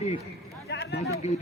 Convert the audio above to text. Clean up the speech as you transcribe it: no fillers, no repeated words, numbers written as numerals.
धावसंख्या.